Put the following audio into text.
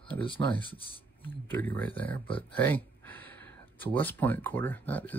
That is nice. It's dirty right there, but hey, it's a West Point quarter. That